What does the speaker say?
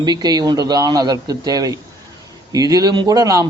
நம்பிக்கை ஒன்றுதான் அதற்கு தேவை. இதிலும் கூட நாம்